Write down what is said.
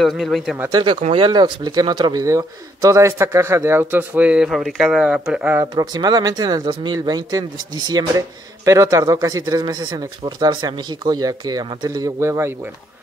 2020 Mattel, que como ya lo expliqué en otro video, toda esta caja de autos fue fabricada aproximadamente en el 2020, en diciembre, pero tardó casi 3 meses en exportarse a México, ya que a Mattel le dio hueva y bueno.